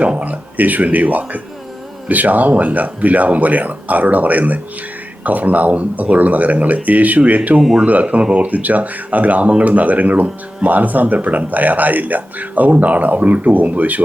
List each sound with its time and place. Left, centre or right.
0.0 s speech: right
7.6 s speech: centre
7.9 s speech: right